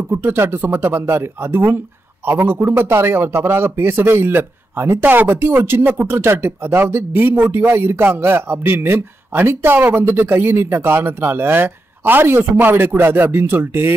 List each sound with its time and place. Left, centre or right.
0.1 s speech: right